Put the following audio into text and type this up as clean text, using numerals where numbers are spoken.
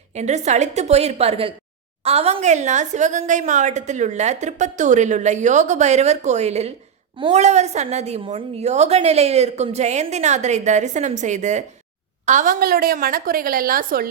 என்று சலித்து போயிருப்பார்கள். அவங்க எல்லாம் சிவகங்கை மாவட்டத்தில் உள்ள திருப்பத்தூரில் உள்ள யோக பைரவர் கோயிலில் மூலவர் சன்னதி முன் யோக நிலையில் இருக்கும் ஜெயந்திநாதரை தரிசனம் செய்து அவங்களுடைய மனக்குறைகள் எல்லாம் சொல்லி.